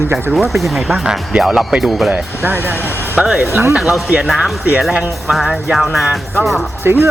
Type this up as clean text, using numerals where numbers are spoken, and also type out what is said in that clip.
อยากจะรู้ว่าเป็นยังไงบ้าง อ่ะเดี๋ยวเราไปดูกันเลย ได้ได้ได้ เต้ยหลังจากเราเสียน้ำเสียแรงมายาวนานก็ เสียเหงื่อ